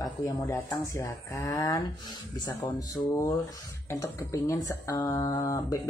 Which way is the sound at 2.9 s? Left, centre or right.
Left.